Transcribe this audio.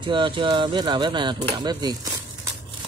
Chưa biết là bếp này là thuộc dạng bếp gì.